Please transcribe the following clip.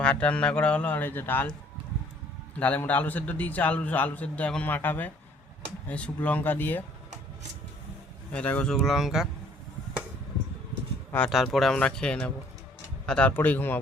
ভাত রান্না করা হলো, আর এই যে ডাল, ডালের মধ্যে আলু সেদ্ধ দিয়েছে, আলু সেদ্ধ এখন মাখাবে এই শুকনো লঙ্কা দিয়ে। এই দেখো শুকনো লঙ্কা। আর তারপরে আমরা খেয়ে নেব, আর তারপরেই ঘুমাবো।